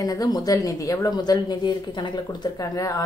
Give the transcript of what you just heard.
என்னது? முதல் நிதி. எவ்வளோ முதல் நிதி இருக்குது கணக்கில் கொடுத்துருக்காங்க?